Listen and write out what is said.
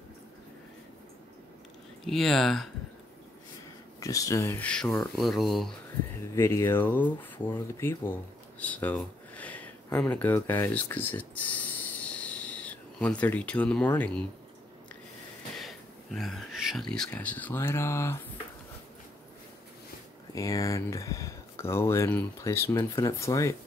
Yeah, just a short little video for the people. So, I'm gonna go, guys, because it's 1:32 in the morning. I'm gonna shut these guys' light off and go and play some Infinite Flight.